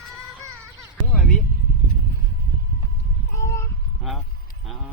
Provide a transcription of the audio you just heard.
શું આવી? હા હા.